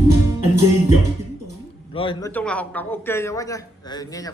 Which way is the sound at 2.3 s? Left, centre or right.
Centre.